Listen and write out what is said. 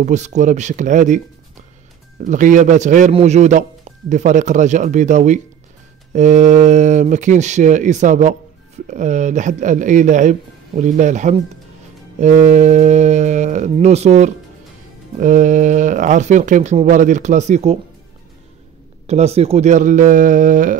بوسكورة بشكل عادي. الغيابات غير موجودة لفريق الرجاء البيضاوي، ما كاينش إصابة لحد الآن لأي لاعب ولله الحمد. النسور عارفين قيمة المباراة ديال كلاسيكو ديال.